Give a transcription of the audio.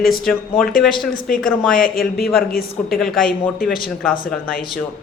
ലിസ്റ്റും motivational സ്പീക്കറുമായ LB Varghese കുട്ടികൾക്കായി motivation ക്ലാസുകൾ നയിച്ചു.